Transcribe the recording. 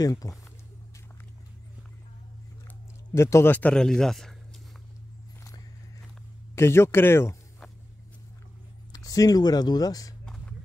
Tiempo de toda esta realidad, que yo creo, sin lugar a dudas,